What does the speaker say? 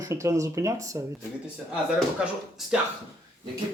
Що треба не зупинятися. Дивитися. А, зараз покажу стяг, який.